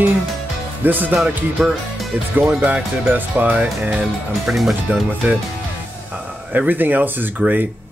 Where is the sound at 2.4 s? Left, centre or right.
Right.